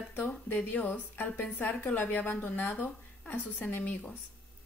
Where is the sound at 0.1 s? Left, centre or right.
Left.